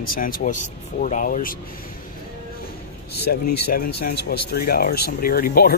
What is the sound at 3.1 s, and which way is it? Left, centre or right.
Speech, left.